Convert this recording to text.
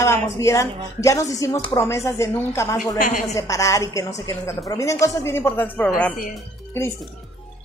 Vamos, vieran, ya nos hicimos promesas de nunca más volvernos a separar y que no sé qué nos gato. Pero vienen cosas bien importantes para el programa. Así es. Cristi.